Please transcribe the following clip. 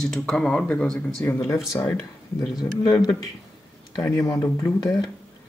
To come out, because you can see on the left side there is a little bit tiny amount of glue there.